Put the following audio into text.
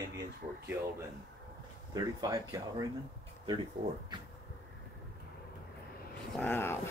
Indians were killed and 35 cavalrymen? 34. Wow.